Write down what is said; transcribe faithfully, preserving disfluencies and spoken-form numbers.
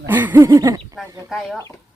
นั่งใกล้ๆวะ